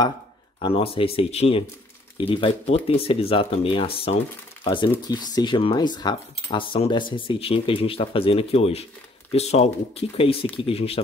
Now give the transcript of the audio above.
A nossa receitinha, ele vai potencializar também a ação, fazendo que seja mais rápido a ação dessa receitinha que a gente está fazendo aqui hoje. Pessoal, o que que é isso aqui que a gente está